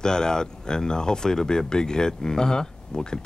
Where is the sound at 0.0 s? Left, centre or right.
Centre.